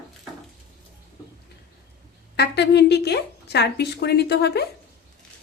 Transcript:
একটা ভেন্ডিকে 4 পিস করে নিতে হবে।